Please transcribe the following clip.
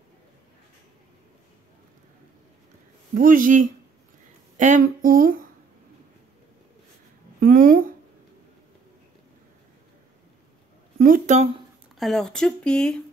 Bougie. M-O. Mou. Mouton. Alors, toupie.